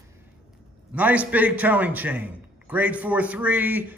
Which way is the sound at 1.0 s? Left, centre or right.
Centre.